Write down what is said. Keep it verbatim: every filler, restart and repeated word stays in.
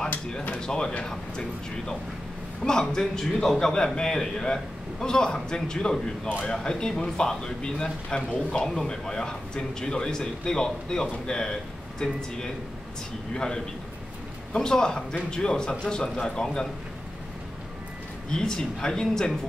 字咧，係所謂嘅行政主導。咁行政主導究竟係咩嚟嘅咧？咁所謂行政主導原來啊喺基本法裏邊咧係冇講到明話有行政主導呢四呢個呢個咁嘅政治嘅詞語喺裏邊。咁所謂行政主導實質上就係講緊以前喺英政府。